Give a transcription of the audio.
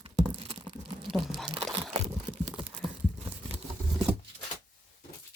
너무 많다.